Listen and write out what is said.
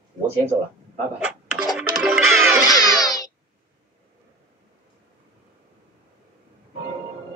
我先走了，拜拜。谢谢你啊。